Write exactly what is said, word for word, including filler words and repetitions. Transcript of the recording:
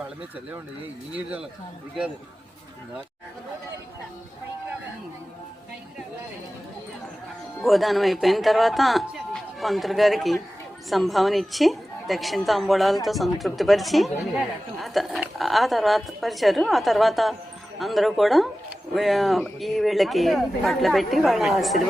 వాళ్ళ మీద చల్లేవండి. ఈ నీరు చాలా ఇది కాదు. గోదానం అయిపోయిన తర్వాత పంతులు గారికి సంభావన ఇచ్చి దక్షిణ తాంబూలాలతో సంతృప్తిపరిచి ఆ త- ఆ తర్వాత పరిచారు. ఆ తర్వాత అందరూ కూడా వే- ఈ వీళ్ళకి బట్టలు పెట్టి వాళ్ళ ఆశీర్వాదం.